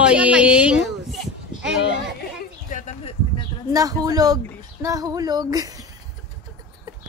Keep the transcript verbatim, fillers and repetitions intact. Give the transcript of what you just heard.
Enjoying. Nahulog. Nahulog.